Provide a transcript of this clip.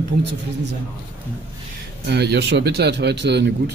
Punkt zufrieden sein. Joshua Bitter hat heute eine gute